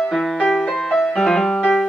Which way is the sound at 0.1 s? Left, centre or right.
Centre.